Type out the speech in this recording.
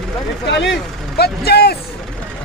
41, 50।